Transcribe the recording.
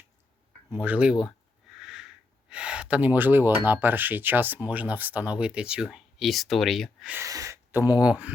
Можливо, та неможливо, на перший час можна встановити цю історію. Тому.